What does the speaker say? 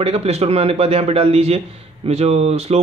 पड़ेगा। Play store में आने के बाद यहाँ पे डाल दीजिए जो स्लो।